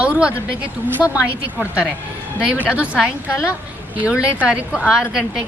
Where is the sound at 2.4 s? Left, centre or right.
Centre.